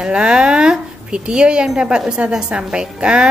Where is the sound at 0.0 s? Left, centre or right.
Centre.